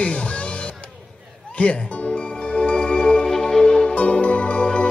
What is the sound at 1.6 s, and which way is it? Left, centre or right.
Speech, left.